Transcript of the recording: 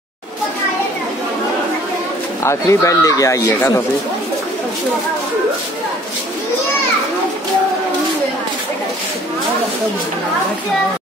आखिरी बैल लेके आई है का तुसें?